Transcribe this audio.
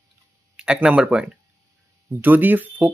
এক নম্বর পয়েন্ট, যদি